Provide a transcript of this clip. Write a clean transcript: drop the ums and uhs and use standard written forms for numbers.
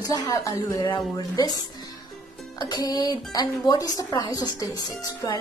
Also have aloe vera over this. Okay, and what is the price of this? It's 12.